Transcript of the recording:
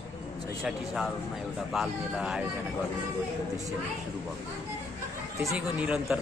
66 सालमा एउटा बाल मेला आयोजना गर्ने भन्ने उद्देश्यले सुरु भएको। त्यसैको निरन्तर।